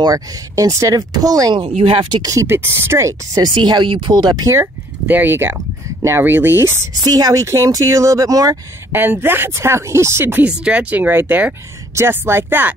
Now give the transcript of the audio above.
Instead of pulling, you have to keep it straight. So see how you pulled up here? There you go. Now release. See how he came to you a little bit more? And that's how he should be stretching right there, just like that.